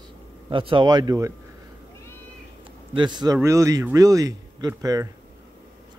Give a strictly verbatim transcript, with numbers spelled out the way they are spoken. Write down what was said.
That's how I do it. This is a really, really good pair.